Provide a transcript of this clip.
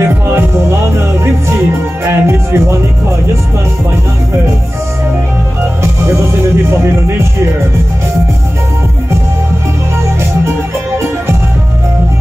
Stefan Molana Ripsi and Miss Riwanika Yasman Bainakers, representative from Indonesia.